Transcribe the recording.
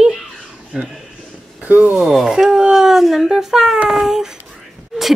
Cool. Cool, number 5.